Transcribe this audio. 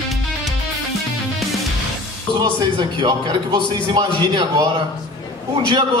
Vocês aqui, ó. Quero que vocês imaginem agora um dia.